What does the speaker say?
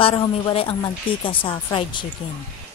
Para humiwalay ang mantika sa fried chicken.